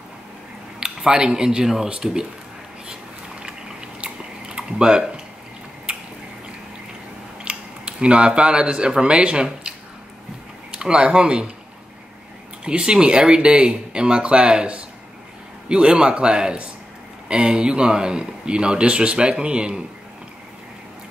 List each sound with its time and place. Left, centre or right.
0.7 s speech: centre
2.9 s a sound: centre
4.0 s chewing: centre
5.9 s drip: right
7.4 s speech: right
12.6 s speech: centre